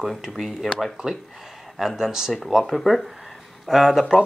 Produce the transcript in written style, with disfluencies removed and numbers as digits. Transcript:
Going to be a right click and then set wallpaper. The problem